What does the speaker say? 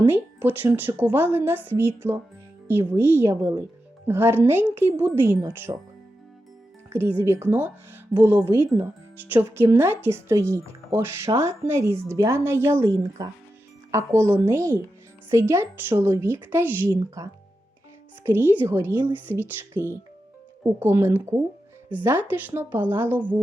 Вони почимчикували на світло і виявили гарненький будиночок. Крізь вікно було видно, що в кімнаті стоїть ошатна різдвяна ялинка, а коло неї сидять чоловік та жінка. Скрізь горіли свічки. У коминку затишно палало.